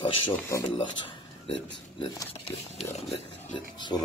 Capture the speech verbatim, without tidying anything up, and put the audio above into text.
الشرطة باللفظ. لت لت لت لت لت.